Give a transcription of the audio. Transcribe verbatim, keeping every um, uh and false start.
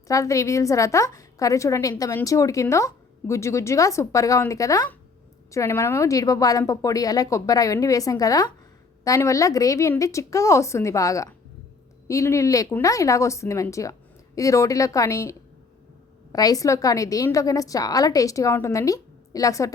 తర్వాత three whistles తర్వాత curry చూడండి ఎంత మంచిగా ఉడికిందో, గుజ్జు గుజ్జుగా సూపర్గా ఉంది కదా. చూడండి, మనము జీడిపప్పు బాదం పప్పు పొడి అలాగే కొబ్బరి ఇవన్నీ వేసాం కదా, దానివల్ల గ్రేవీ అనేది చిక్కగా వస్తుంది బాగా, నీళ్ళు నీళ్ళు లేకుండా ఇలాగ వస్తుంది మంచిగా. ఇది రోటీలో కానీ రైస్లో కానీ దేంట్లోకైనా చాలా టేస్టీగా ఉంటుందండి. ఇలా ఒకసారి.